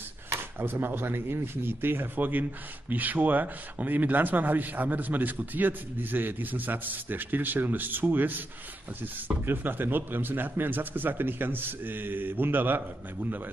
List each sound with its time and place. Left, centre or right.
0.3 s speech: right